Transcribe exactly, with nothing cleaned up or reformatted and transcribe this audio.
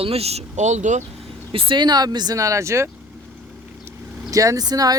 Olmuş oldu. Hüseyin abimizin aracı. Kendisine hayırlı.